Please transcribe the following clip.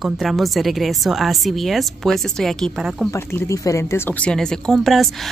Encontramos de regreso a CVS, pues estoy aquí para compartir diferentes opciones de compras.